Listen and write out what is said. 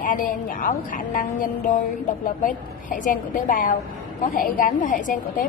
ADN nhỏ có khả năng nhân đôi độc lập với hệ gen của tế bào, có thể gắn vào hệ gen của tế.